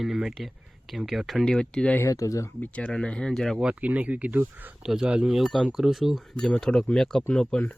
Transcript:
એની માટે, કેમ કે ઠંડી વધતી જાય છે. તો જો બિચારાને હે જરાક વાત કરી નાખ્યું કીધું. તો જો આજ હું એવું કામ કરું છું જેમાં થોડોક મેકઅપનો પણ.